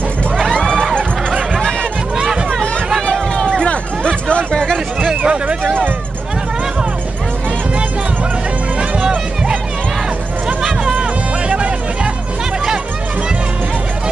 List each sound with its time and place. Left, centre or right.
0.4 s a sound: centre
1.6 s music: centre
3.1 s music: centre
3.6 s hubbub: left
4.5 s a sound: centre
5.1 s speech: right
5.6 s speech: right
8.7 s music: right
10.8 s music: right